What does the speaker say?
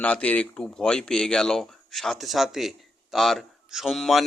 নাথের একটু ভয় পেয়ে গেল। সাথে সাথে তার সম্মান।